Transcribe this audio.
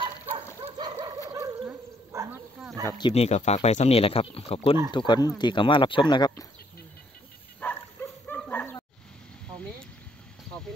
นะครับ คลิปนี้ก็ฝากไปส่ำนี้แหละครับ ขอบคุณทุกคนที่เข้ามารับชมนะครับ เขาไหม เขาไป